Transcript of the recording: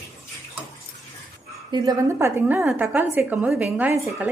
இதில் வந்து பார்த்திங்கன்னா தக்காளி சேர்க்கும் போது வெங்காயம் சேர்க்கல.